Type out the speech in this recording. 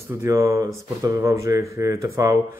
Studio Sportowy Wałbrzych TV.